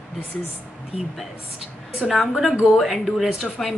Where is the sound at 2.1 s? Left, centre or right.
Centre.